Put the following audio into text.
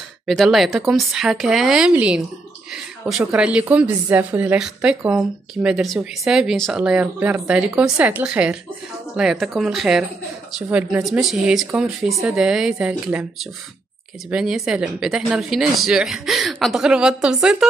بعدا الله يعطيكم الصحة كاملين، وشكرا لكم بزاف والله يخطيكم كما درتو بحسابي. ان شاء الله يا ربي يرضى عليكم ساعة الخير، الله يعطيكم الخير. شوفوا البنات ما شهيتكم رفيسه دايزه الكلام، شوف كتبان يا سلام. بعدا حنا رفينا الجوع، غندخلوا بهاد التبسيطه.